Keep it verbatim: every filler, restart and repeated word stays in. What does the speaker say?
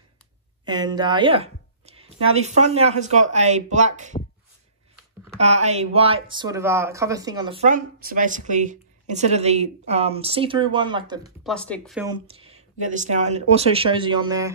And uh, yeah. Now the front now has got a black, uh, a white sort of uh, cover thing on the front. So basically, instead of the um, see-through one, like the plastic film, you get this now, and it also shows you on there.